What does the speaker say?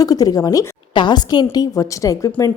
తిరగమని, task ఏంటి, వచ్చిన equipment.